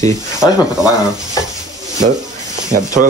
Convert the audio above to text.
I just want to put the light on. Look, you got the toilet.